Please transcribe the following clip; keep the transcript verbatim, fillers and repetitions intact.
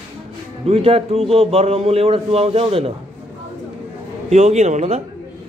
दुईवटा टूको वर्गमूल एउटा टू आउँछ आउँदैन? यो हो किन भन त?